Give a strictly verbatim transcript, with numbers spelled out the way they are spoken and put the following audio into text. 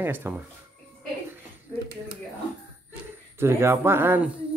Mah. Gue curiga. Curiga apaan?